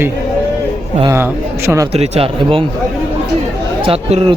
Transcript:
সোনারতরী 4 এবং চাঁদপুরের।